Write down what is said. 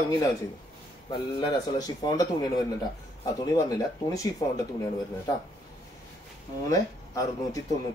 ഭംഗിയുണ്ടാവും ചെയ്തു. നല്ല രസമുള്ള ഷിഫോണിന്റെ തുണിയാണ് വരുന്നത് കേട്ടോ. ആ തുണി പറഞ്ഞില്ല, തുണി ഷിഫോണിന്റെ തുണിയാണ് വരുന്നത് കേട്ടോ. 3690.